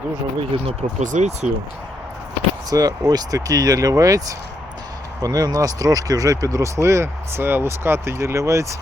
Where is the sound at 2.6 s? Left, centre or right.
Right.